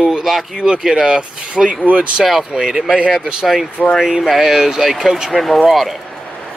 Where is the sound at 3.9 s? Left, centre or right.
Right.